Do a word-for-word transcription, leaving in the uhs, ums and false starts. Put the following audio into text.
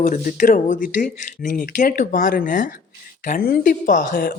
ஒரு திக்கரை ஓதிட்டு நீங்கள் கேட்டு பாருங்கள். கண்டிப்பாக.